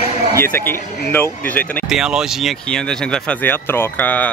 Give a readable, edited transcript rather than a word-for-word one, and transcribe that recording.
E esse aqui, não, de jeito nenhum. Tem a lojinha aqui onde a gente vai fazer a troca.